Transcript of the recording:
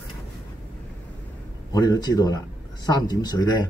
我哋都知道啦，三點水咧。